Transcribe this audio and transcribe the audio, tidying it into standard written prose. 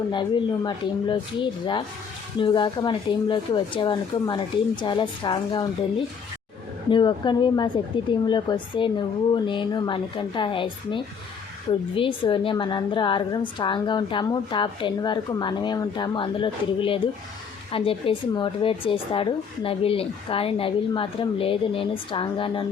నబీల్ నువ్వు మా టీంలోకి రా, నువ్వు కాక మన టీంలోకి వచ్చావనుకో మన టీం చాలా స్ట్రాంగ్గా ఉంటుంది. నువ్వు ఒక్కనివి మా శక్తి టీంలోకి వస్తే నువ్వు, నేను, మణికంఠ, యష్మి, పృథ్వీ, సోనియా మనందరం ఆరుగురం స్ట్రాంగ్గా ఉంటాము. టాప్ 10 వరకు మనమే ఉంటాము, అందులో తిరుగులేదు అని చెప్పేసి మోటివేట్ చేస్తాడు నబీల్ని. కానీ నబీల్ మాత్రం లేదు, నేను స్ట్రాంగ్గానే.